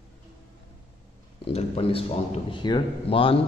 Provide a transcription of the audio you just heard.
Null point is found to be here. 1.